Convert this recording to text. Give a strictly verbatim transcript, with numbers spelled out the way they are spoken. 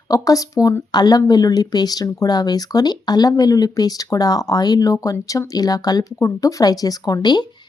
ఒక స్పూన్ అల్లం వెల్లుల్లి పేస్ట్ని కూడా వేసుకొని అల్లం వెల్లుల్లి పేస్ట్ కూడా ఆయిల్లో కొంచెం ఇలా కలుపుకుంటూ ఫ్రై చేసుకోండి.